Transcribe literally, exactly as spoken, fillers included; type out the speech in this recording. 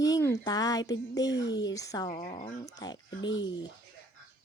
งตายไปดีสองแตกไปดี